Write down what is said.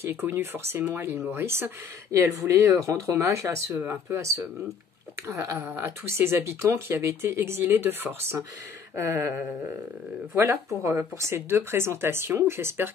Qui est connue forcément à l'île Maurice, et elle voulait rendre hommage à tous ces habitants qui avaient été exilés de force. Voilà pour ces deux présentations. J'espère.